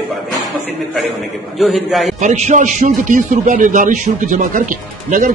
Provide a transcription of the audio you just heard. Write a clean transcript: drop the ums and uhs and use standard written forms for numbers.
पाते हैं इस मशीन में खड़े होने के बाद। जो हितग्राही परीक्षा शुल्क 30 रुपया निर्धारित शुल्क जमा करके नगर।